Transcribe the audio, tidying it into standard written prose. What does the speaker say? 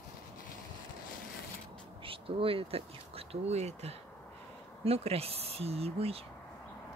Что это и кто это? Ну, красивый.